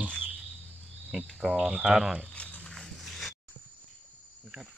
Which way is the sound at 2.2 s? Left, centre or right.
Left.